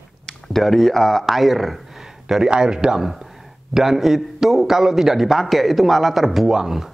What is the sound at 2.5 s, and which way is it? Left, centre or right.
A man's voice, centre.